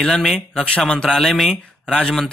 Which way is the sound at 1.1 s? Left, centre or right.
Centre.